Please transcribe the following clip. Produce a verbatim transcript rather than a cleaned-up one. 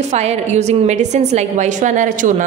Fire using medicines like Vaishwanara Churna.